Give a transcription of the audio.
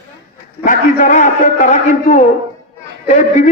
বাকি যারা আছে তারা কিন্তু এই বিভিন্ন।